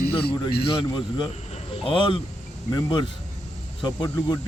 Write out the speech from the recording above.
అందరూ కూడా యునానిమస్గా all members చప్పట్లు కొట్టి.